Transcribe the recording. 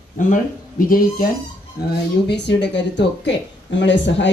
നമ്മൾ വിജയിക്കാൻ UBCയുടെ കരുത്തുമൊക്കെ നമ്മളെ സഹായിക്കും.